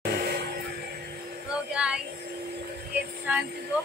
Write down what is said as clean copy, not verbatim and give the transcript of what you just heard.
Hello guys, it's time to go.